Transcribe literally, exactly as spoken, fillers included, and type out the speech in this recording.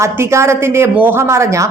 അധികാരത്തിന്റെ മോഹമറഞ്ഞ.